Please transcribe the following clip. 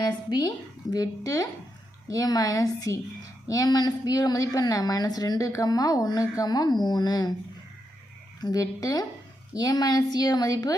B வெட்டு ஏ minus C. ஏ minus பியோட மதிப்பு என்ன? -2, 1, 3 வெட்டு ஏ மைனஸ் சியோட மதிப்பு.